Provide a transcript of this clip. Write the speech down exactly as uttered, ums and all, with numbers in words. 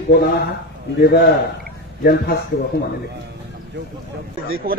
Bona deba yan pass ke ba ko mane.